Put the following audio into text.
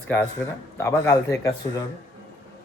আজকে আসবে না, তো আবার কাল থেকে কাজ শুরু হবে।